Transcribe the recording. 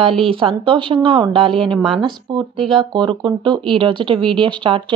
సంతోషంగా ఉండాలి అని మనస్ఫూర్తిగా కోరుకుంటూ ఈరోజు వీడియో స్టార్ట్.